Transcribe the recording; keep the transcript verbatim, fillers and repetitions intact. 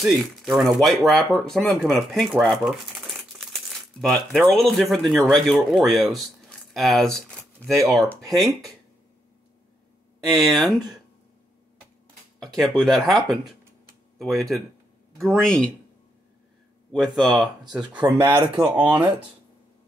See, they're in a white wrapper. Some of them come in a pink wrapper, but they're a little different than your regular Oreos, as they are pink and, I can't believe that happened the way it did, green, with, uh, it says Chromatica on it.